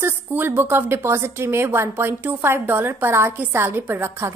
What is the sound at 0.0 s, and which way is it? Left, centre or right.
A woman's voice, right.